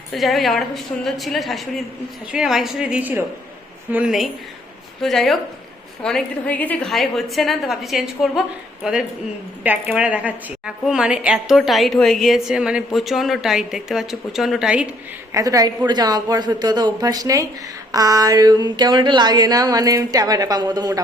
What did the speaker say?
তো যাই হোক, জামাটা খুব সুন্দর ছিল, শাশুড়ি শাশুড়ি না মাই শাশুড়ি দিয়েছিল, মনে নেই। তো যাই হোক, অনেকদিন হয়ে গেছে গায়ে হচ্ছে না, তো ভাবছি চেঞ্জ করবো। তোমাদের ব্যাক ক্যামেরা দেখাচ্ছি। দেখো মানে এত টাইট হয়ে গিয়েছে, মানে প্রচণ্ড টাইট, দেখতে পাচ্ছ প্রচণ্ড টাইট। এত টাইট পরে জামা পরা সত্যি কথা অভ্যাস নেই, আর কেমন একটা লাগে না, মানে ট্যাপা ট্যাপা মতো মোটা।